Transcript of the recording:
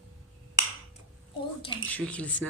O geldi. Şu ikilisine.